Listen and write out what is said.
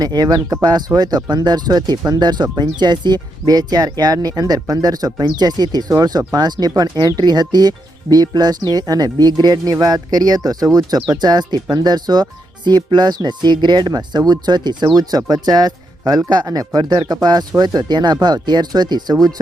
A1 કપાસ હોય તો 1500થી 1585. 2-4 યાર્ડની અંદર 1585થી 1605ની પણ એન્ટ્રી હતી. બી પ્લસની અને બી ગ્રેડની વાત કરીએ તો 1450થી 1500. સી પ્લસ ને સી ગ્રેડમાં 1400થી 1450. હલકા અને ફર્ધર કપાસ હોય તો તેના ભાવ 1300થી 1400.